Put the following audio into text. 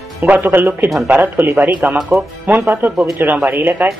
গতকাল লক্ষ্মীধনপাড়া, থলিবাড়ি, গামাকো, মনপাথর, পবিত্ররাম বাড়ি এলাকায়